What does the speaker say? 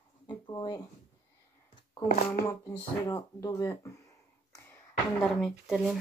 E poi con mamma penserò dove andare a metterli.